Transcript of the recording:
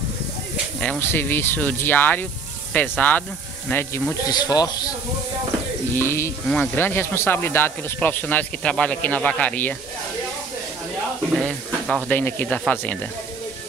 É um serviço diário, pesado, né, de muitos esforços e uma grande responsabilidade pelos profissionais que trabalham aqui na vacaria, né, a ordem aqui da fazenda.